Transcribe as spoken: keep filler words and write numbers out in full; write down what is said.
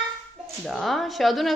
Da, și adună.